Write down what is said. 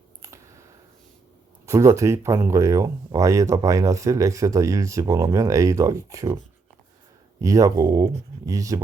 둘 다 대입하는 거예요. Y에다 마이너스 1, x에다 1 집어넣으면 a 더하기 q. 2하고 5, 2 집어.